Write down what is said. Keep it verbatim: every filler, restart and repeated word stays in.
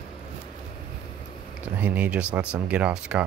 And he just lets them get off scot.